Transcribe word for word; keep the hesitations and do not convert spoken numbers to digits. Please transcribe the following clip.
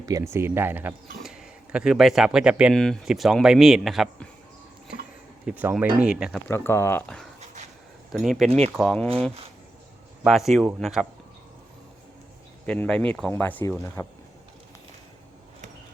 เปลี่ยนซีลได้นะครับ ก็คือใบสับก็จะเป็น สิบสอง ใบมีดนะครับ สิบสอง ใบมีดนะครับ แล้วก็ ตัวนี้เป็นมีดของ บราซิลนะครับ เป็นใบมีดของบราซิลนะครับ